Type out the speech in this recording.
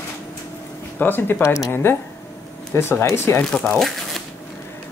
Da sind die beiden Hände. Das reiße ich einfach auf.